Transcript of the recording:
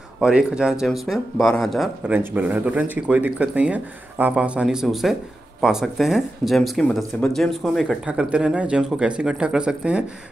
और 1000 जेम्स में 12,000 रेंच मिल रहा है। तो रेंच की कोई दिक्कत नहीं है, आप आसानी से उसे पा सकते हैं जेम्स की मदद से। बस जेम्स को हमें इकट्ठा करते रहना है। जेम्स को कैसे इकट्ठा कर सकते हैं?